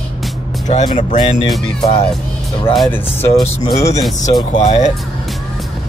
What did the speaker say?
Driving a brand new B5. The ride is so smooth and it's so quiet.